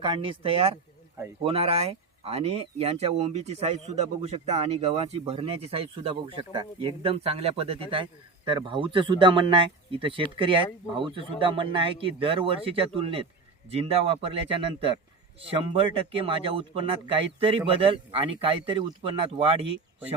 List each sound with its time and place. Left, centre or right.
0.0 s speech: right